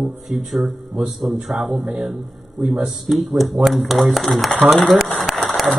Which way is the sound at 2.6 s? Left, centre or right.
Centre.